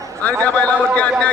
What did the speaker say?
आणि त्या बैलावरती अन्याय.